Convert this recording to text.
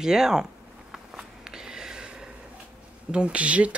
Donc j'ai